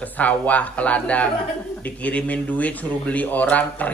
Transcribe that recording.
Ke sawah, ke ladang, dikirimin duit suruh beli orang.